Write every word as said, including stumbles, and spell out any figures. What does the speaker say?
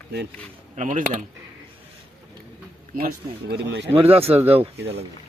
দিন। একটা মরিচ দেন। গরিব মানুষ। মরিচ আছে, দাও। খিদা লাগবে।